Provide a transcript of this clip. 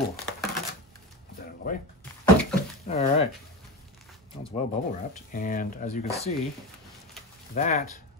Put that out of the way. All right. That's well bubble wrapped, and as you can see, that